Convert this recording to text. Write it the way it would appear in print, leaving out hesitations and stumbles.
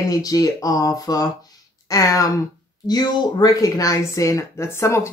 Energy of you recognizing that some of